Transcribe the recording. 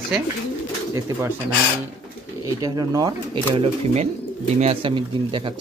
দেখতে পাচ্ছেন আমি, এইটা হলো নর, এটা হলো ফিমেল, ডিমে আছে, আমি ডিম দেখাচ্ছি।